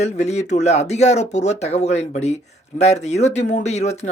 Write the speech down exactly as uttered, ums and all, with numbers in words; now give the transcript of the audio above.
வெளியிட்டுள்ள அதிகாரப்பூர்வ தகவல்களின்படி ரெண்டாயிரத்தி இருபத்தி மூன்று இருபத்தி.